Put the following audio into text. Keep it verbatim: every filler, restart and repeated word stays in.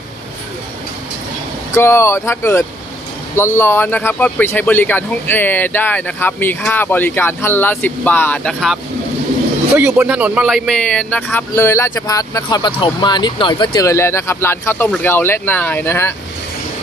ก็ถ้าเกิด ร้อนๆนะครับ ก็ไปใช้บริการห้องแอร์ได้นะครับ มีค่าบริการท่านละ สิบ บาทนะครับ ก็อยู่บนถนนมาลัยแมนนะครับ เลยราชภัฏนครปฐมมานิดหน่อยก็เจอแล้วนะครับ ร้านข้าวต้มเราและนายนะฮะ